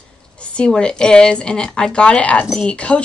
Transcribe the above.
See what it is, and I got it at the Coach